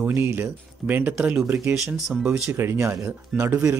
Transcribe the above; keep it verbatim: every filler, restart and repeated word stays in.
യോനിയിൽ വേണ്ടത്ര ലൂബ്രിക്കേഷൻ സംഭവിച്ചു കഴിഞ്ഞാൽ നടുവിരൽ.